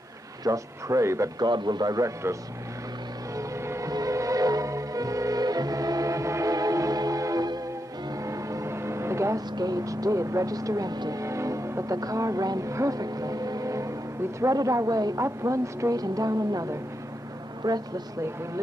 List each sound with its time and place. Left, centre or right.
0.4 s speech: right
1.4 s a man's voice: right
3.3 s vehicle: right
3.9 s music: right
8.3 s vehicle: right
9.6 s speech: right
17.6 s a man's voice: right